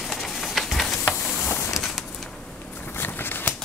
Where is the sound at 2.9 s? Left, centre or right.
Left.